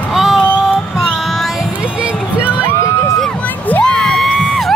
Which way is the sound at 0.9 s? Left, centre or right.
Centre.